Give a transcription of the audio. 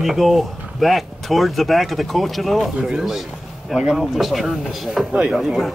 You go back towards the back of the coach a little? With this? Yeah, I'll just turn this.